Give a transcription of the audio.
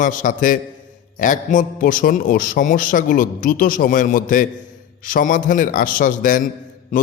সাথে একমত পোষণ ও সমস্যাগুলো দ্রুত সময়ের মধ্যে সমাধানের আশ্বাস দেন।